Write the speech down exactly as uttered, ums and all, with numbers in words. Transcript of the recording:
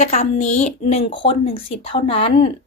จกรรมนี้ หนึ่ง คน หนึ่ง สิทธิ์เท่านั้น